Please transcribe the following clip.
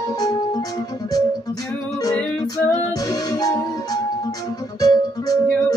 You've been so good. You've